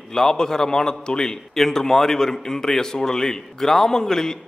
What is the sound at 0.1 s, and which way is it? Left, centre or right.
A man's voice, centre.